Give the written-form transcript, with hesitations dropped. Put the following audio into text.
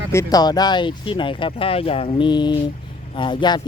ติดต่อได้ที่ไหนครับ ถ้าอย่างมี ญาติ